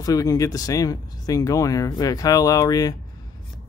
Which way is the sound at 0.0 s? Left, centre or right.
Centre.